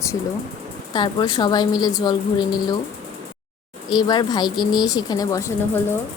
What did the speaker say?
ছিল। তারপর সবাই মিলে জল ভরে নিল। এবার ভাইকে নিয়ে সেখানে বসানো হলো।